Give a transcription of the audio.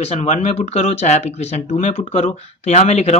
Equation 1 में put करो चाहे आप इक्वेशन 2 में पुट करो। तो यहाँ मैं लिख रहा हूँ।